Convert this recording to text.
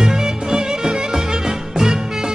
(no speech)